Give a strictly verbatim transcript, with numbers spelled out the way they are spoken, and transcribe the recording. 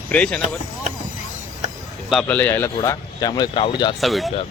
Fresh आहे ना पण आपल्याला यायला थोडा, त्यामुळे क्राऊड जास्त भेटतोय.